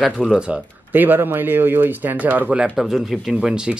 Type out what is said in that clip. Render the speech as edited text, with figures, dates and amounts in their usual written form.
ठुलो छ। त्यही भएर मैले यो स्ट्यान्ड चाहिँ अर्को ल्यापटप जुन 15.6।